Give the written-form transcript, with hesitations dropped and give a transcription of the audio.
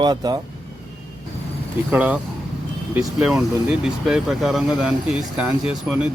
తర్వాత ఇక్కడ డిస్ప్లే ఉంటుంది. డిస్ప్లే ప్రకారంగా దానికి స్కాన్ చేసుకొని.